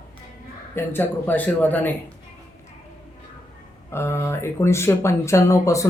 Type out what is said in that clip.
यांच्या कृपाआशीर्वादाने 1995पासून.